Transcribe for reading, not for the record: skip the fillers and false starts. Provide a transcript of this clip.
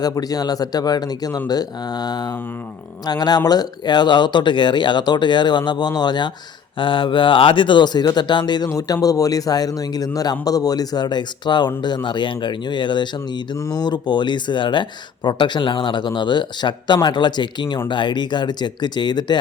പിടിച്ച് നല്ല സെറ്റപ്പായിട്ട് നിൽക്കുന്നുണ്ട്. അങ്ങനെ നമ്മൾ അകത്തോട്ട് കയറി വന്നപ്പോൾ എന്ന് പറഞ്ഞാൽ ആദ്യത്തെ ദിവസം 28-ാം തീയതി 150 പോലീസായിരുന്നുവെങ്കിൽ ഇന്നൊരു 50 പോലീസുകാരുടെ എക്സ്ട്രാ ഉണ്ട് എന്നറിയാൻ കഴിഞ്ഞു. ഏകദേശം 200 പോലീസുകാരുടെ പ്രൊട്ടക്ഷനിലാണ് നടക്കുന്നത്. ശക്തമായിട്ടുള്ള ചെക്കിംഗ് ഉണ്ട്. ID card check ചെയ്തിട്ടേ.